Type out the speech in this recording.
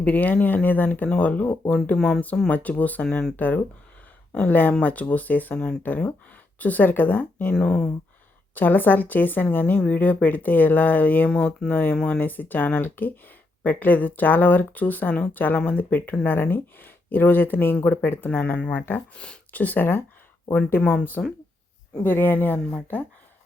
బిర్యానీ అనేదానికన్నా వాళ్ళు ఒంటి మాంసం మచ్చిబూస్ అని అంటారు, ల్యాంబ్ మచ్చిబూస్ చేసి అని అంటారు. చూసారు కదా, నేను చాలాసార్లు చేశాను కానీ వీడియో పెడితే ఎలా ఏమవుతుందో ఏమో అనేసి ఛానల్కి పెట్టలేదు. చాలా వరకు చూసాను, చాలామంది పెట్టున్నారని ఈరోజైతే నేను కూడా పెడుతున్నాను అనమాట. చూసారా, ఒంటి మాంసం బిర్యానీ అనమాట.